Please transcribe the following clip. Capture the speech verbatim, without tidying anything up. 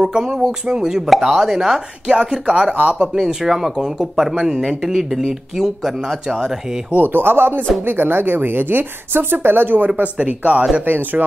और comment box में मुझे बता देना कि आखिरकार आप अपने इंस्टाग्राम अकाउंट को परमानेंटली डिलीट क्यों करना चाह रहे हो। तो अब आपने सिंपली करना क्या भैया जी, सबसे पहला जो हमारे पास तरीका आ जाता है इंस्टाग्राम।